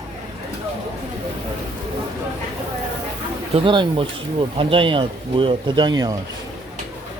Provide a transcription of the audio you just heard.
저 사람이 뭐, 씨, 뭐 반장이야, 뭐야, 대장이야.